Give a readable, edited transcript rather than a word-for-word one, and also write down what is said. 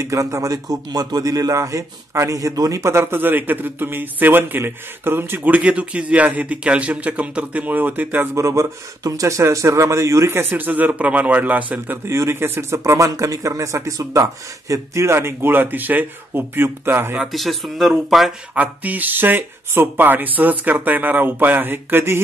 ग्रंथामध्ये खूप महत्त्व दिलेलं आहे. आणि हे दोन्ही पदार्थ जर एकत्रित तुम्ही सेवन केले तर तुमची गुडघेदुखी जी आहे ती कॅल्शियमच्या कमतरतेमुळे होते. त्याचबरोबर तुमच्या शरीरामध्ये युरिक ॲसिडचं जर प्रमाण वाढलं असेल तर ते युरिक ॲसिडचं प्रमाण कमी करण्यासाठी सुद्धा हे तीळ आणि गुळ अतिशय उपयुक्त आहे. अतिशय सुंदर उपाय, अतिशय सोपा आणि सहज करता येणारा उपाय आहे. कधीही.